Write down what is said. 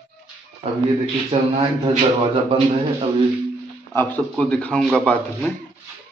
अब ये देखिए चलना है, इधर दरवाज़ा बंद है। अभी आप सबको दिखाऊंगा बाद में।